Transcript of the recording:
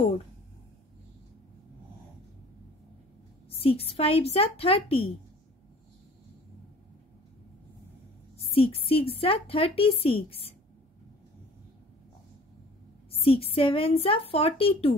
6 5s are 30. 6 6s are 36. 6 7s are 42.